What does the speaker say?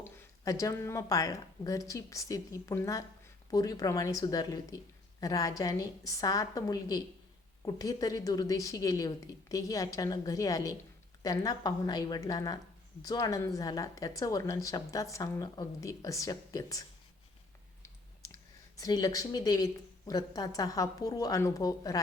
आजन्म पाळला. घरची स्थिती पुन्हा पूर्वीप्रमाणे सुधारली होती. राजाने सात मुलगे कुठेतरी दूरदेशी गेले होते, तेही अचानक घरी आले. त्यांना पाहून आईवडिलांना जो आनंद झाला त्याचं वर्णन शब्दात सांगणं अगदी अशक्यच. श्री लक्ष्मीदेवी व्रताचा हा पूर्व अनुभव.